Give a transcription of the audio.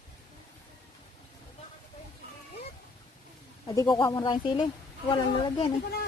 Adi kukuha muna tayong sili. Walang lalagyan eh.